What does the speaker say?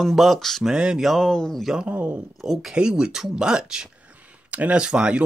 Bucks, man. Y'all okay with too much. And that's fine. You